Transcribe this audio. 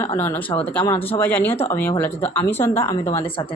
অনেক অনেক স্বাগত। কেমন আছো সবাই জানিও তো, আমিও ভালো আছি। তো আমি সন্ধ্যা, আমি তোমাদের সাথে।